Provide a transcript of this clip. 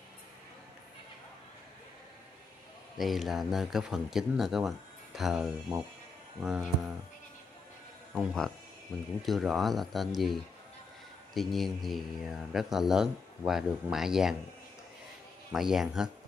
Đây là nơi cái phần chính là các bạn thờ một ông Phật, mình cũng chưa rõ là tên gì. Tuy nhiên thì rất là lớn và được mạ vàng hết.